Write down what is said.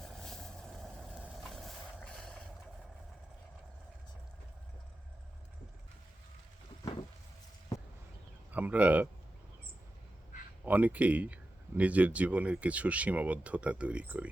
আমরা অনেকেই নিজের জীবনের কিছু সীমাবদ্ধতা তৈরি করি।